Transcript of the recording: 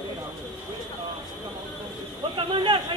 Commander.